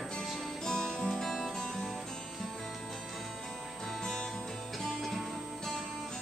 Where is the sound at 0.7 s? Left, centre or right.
Centre.